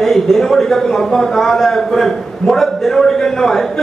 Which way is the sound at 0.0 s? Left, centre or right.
Centre.